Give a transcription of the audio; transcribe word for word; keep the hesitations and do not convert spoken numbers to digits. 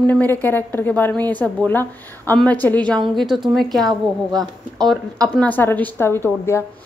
तुमने मेरे कैरेक्टर के बारे में ये सब बोला, अब मैं चली जाऊंगी तो तुम्हें क्या वो होगा, और अपना सारा रिश्ता भी तोड़ दिया।